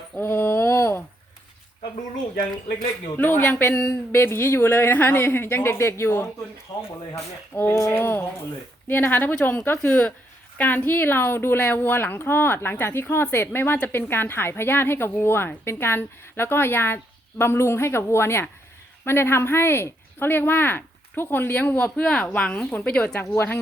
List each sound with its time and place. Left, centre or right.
0.2 s a sound: left
3.2 s a woman's voice: left
22.0 s speech: centre
23.2 s speech: left